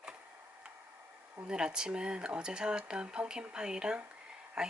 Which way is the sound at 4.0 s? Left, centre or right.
Right.